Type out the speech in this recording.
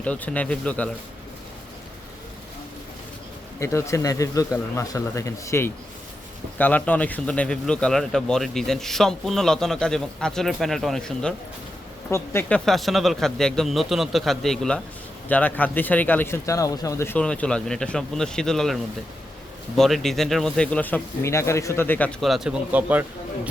এটা হচ্ছে navy blue colour, এটা হচ্ছে navy blue colour. মাশাআল্লাহ, দেখেন সেই কালারটা অনেক সুন্দর, navy blue colour. এটা বডির ডিজাইন সম্পূর্ণ লতানো কাজ এবং আঁচলের প্যানেলটা অনেক সুন্দর। প্রত্যেকটা ফ্যাশনেবল খাদ্য, একদম নতুনত্ব খাদ্য এগুলা। যারা খাদ্য শাড়ি কালেকশন চান অবশ্যই আমাদের শোরুমে চলে আসবেন। এটা সম্পূর্ণ সিঁদুর লালের মধ্যে, বডির ডিজাইনটার মধ্যে এগুলো সব মিনাকারি সুতা দিয়ে কাজ করা আছে এবং কপার।